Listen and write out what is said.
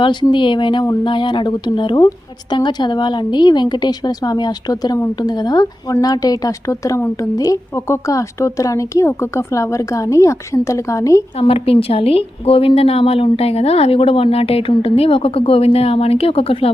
చదవాల్సింది ఏవైనా ఉన్నాయా అని అడుగుతున్నారు. ఖచ్చితంగా చదవాలండి. వెంకటేశ్వర స్వామి అష్టోత్తరం ఉంటుంది కదా, 108 అష్టోత్తరం ఉంటుంది. ఒక్కొక్క అష్టోత్తరానికి ఒక్కొక్క ఫ్లవర్ కానీ అక్షంతలు కానీ సమర్పించాలి. గోవింద నామాలు ఉంటాయి కదా, అవి కూడా 108 ఉంటుంది. ఒక్కొక్క గోవింద నామానికి ఒక్కొక్క ఫ్లవర్.